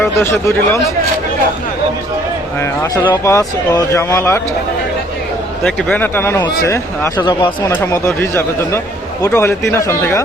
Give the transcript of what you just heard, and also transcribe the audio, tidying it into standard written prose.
উদ্দেশ্যে দুটি লঞ্চ, আসা যাওয়া 5 ও জামাল 8। তো একটি ব্যানার টানানো হচ্ছে আসা যাওয়া 5 মানে সম্ভবত রিজার্ভের জন্য, পটুয়াখালী 3 আসন থেকে।